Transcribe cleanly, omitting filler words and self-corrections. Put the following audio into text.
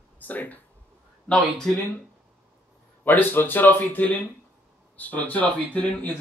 Right. Now ethylene, what is structure of ethylene? Structure of ethylene is